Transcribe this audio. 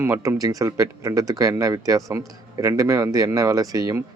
மற்றும் zinc sulphate ரெண்டுத்துக்கும் என்ன வித்தியாசம், ரெண்டுமே வந்து என்ன வேலை செய்யும்?